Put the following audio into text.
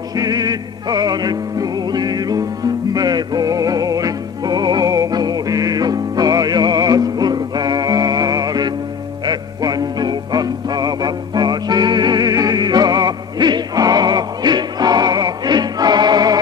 Ciccareddu di lu me cori, comu iu t'haiu a scurdari? E quannu cantava facìa: i-ah, i-ah, i-ah.